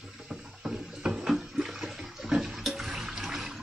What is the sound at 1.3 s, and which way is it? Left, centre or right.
Toilet flush, centre.